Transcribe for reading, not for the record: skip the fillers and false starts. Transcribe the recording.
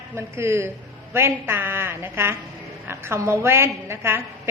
มันคือแว่นตานะคะ คำว่าแว่นนะคะ